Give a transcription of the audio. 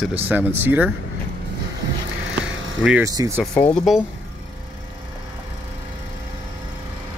To the 7-seater. Rear seats are foldable.